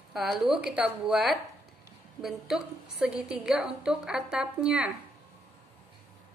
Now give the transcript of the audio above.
Lalu kita buat bentuk segitiga untuk atapnya.